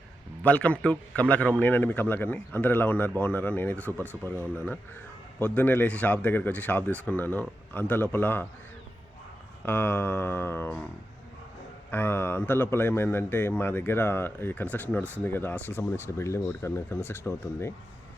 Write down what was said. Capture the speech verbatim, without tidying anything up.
Welcome to Kamalakar home. నేనండి మీ కమలాకర్ని. అందరు ఎలా ఉన్నారు? బాగున్నారా? నేనైతే సూపర్ సూపర్గా ఉన్నాను. పొద్దున్నే లేచి షాప్ దగ్గరికి వచ్చి షాప్ తీసుకున్నాను. అంత లోపల ఆ, ఆ, అంత లోపల ఏమైందంటే, మా దగ్గర ఈ కన్స్ట్రక్షన్ నడుస్తుంది కదా, హాస్టల్ సంబంధించిన బిల్డింగ్ ఒకటి కన్స్ట్రక్షన్ అవుతుంది.